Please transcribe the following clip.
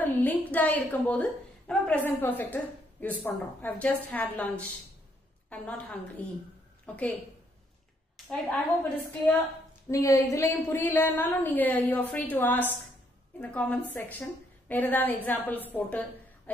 லிங்க்டா இருக்கும்போது நம்ம present perfect use பண்றோம். I've just had lunch. I'm not hungry. Okay, right, I hope it is clear. நீங்க இதுலயும் புரியலனாலும் நீங்க you are free to ask in the comment section. வேற ஏதாவது examples போட்டு.